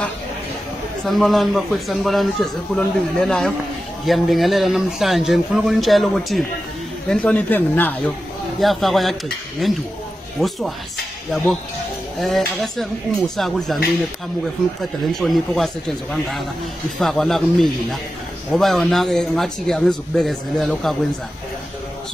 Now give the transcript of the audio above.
Sanibonani bafowethu, sanibonani. uJezekhulu onibingelelayo. Ngiyanibingelela namhlanje, ngifuna ukunitshela ukuthi le nhlonipho enginayo yafakwa yagxishwa ngenduku ngoswazi, yabo. Akase umusa kuDlamini eqhamuke efuna ukuqeda le nhlonipho kwasetshenzwa kangaka ifakwa la kumina, ngoba yona ke ngathi ke angizukubekezelela lokho akwenzayo.